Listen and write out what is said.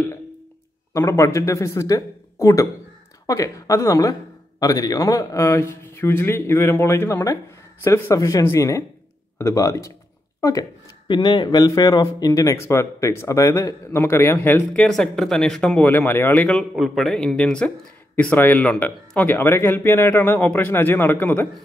നമ്മുടെ budget deficit കൂട്ടും. Okay, അത് നമ്മൾ അറിഞ്ഞിരിക്കണം. നമ്മൾ ഹ്യൂജ്ലി ഇത് വരുമ്പോഴേക്കും നമ്മുടെ സെൽഫ് സഫിഷ്യൻസിനെ അത് ബാധിക്കും. ഓക്കെ, പിന്നെ വെൽഫെയർ ഓഫ് ഇന്ത്യൻ എക്സ്പാട്രേറ്റ്സ്, അതായത് നമുക്കറിയാം ഹെൽത്ത് കെയർ സെക്ടറിൽ തന്നെ ഇഷ്ടം പോലെ മലയാളികൾ ഉൾപ്പെടെ ഇന്ത്യൻസ് ഇസ്രായേലിലുണ്ട്. ഓക്കെ, അവരെയൊക്കെ ഹെൽപ്പ് ചെയ്യാനായിട്ടാണ് ഓപ്പറേഷൻ അജയ് നടക്കുന്നത്.